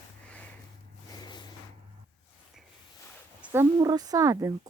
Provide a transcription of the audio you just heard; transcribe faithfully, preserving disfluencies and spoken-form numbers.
Саму розсадинку.